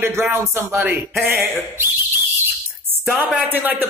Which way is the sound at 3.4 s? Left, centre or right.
Right.